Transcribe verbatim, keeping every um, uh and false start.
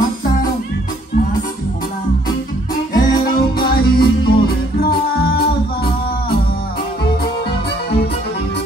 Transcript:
Mataron a Simo Blanco, era un gallito de brava.